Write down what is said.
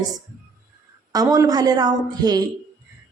अमोल भालेराव हे.